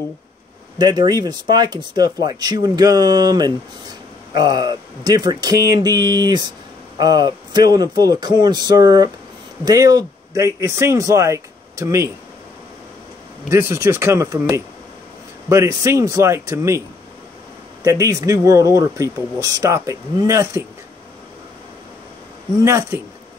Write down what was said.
That they're even spiking stuff like chewing gum and different candies, filling them full of corn syrup. It seems like to me, this is just coming from me, but it seems like to me that these New World Order people will stop at nothing, nothing.